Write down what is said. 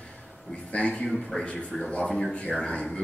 We thank you and praise you for your love and your care and how you move.